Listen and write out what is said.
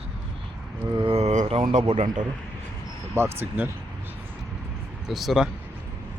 Round about అంటారు, box signal చూస్తారా.